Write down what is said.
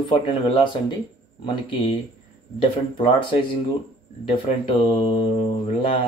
249 villas అండి. మనకి different plot sizing, different villa.